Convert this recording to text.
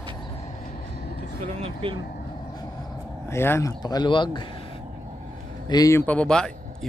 Butas ka lang ng film. Ayan, napakaluwag. Ayun yung pababa.